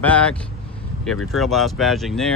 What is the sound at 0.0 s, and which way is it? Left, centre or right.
Speech, centre.